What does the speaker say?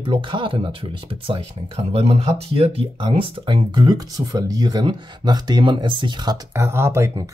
Blockade natürlich bezeichnen kann, weil man hat hier die Angst, ein Glück zu verlieren, nachdem man es sich hat erarbeiten können.